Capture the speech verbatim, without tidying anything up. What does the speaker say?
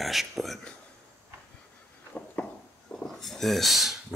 But this.